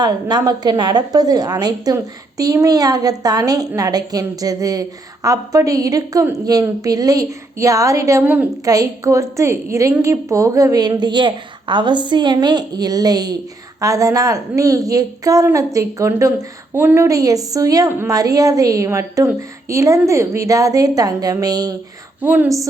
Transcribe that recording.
நமக்கு நடப்பது அனைத்தும் தீமையாகத்தானே நடக்கின்றது. அப்படி இருக்கும் என் பிள்ளை யாரிடமும் கைகோர்த்து இறங்கி போக வேண்டிய அவசியமே இல்லை. அதனால் நீ எக்காரணத்தை கொண்டும் உன்னுடைய சுய மரியாதையை மட்டும் இழந்து விடாதே தங்கமே. உன்.